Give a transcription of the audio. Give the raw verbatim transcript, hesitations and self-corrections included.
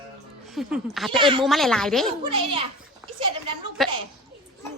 อาจไปเอิญหมูมาหลายๆเด้ ผู้ใดเนี่ยอีเสียดำๆลูกผู้ใด